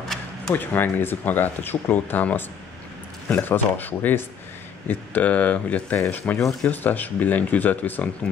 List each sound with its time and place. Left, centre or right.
0.7 s speech: left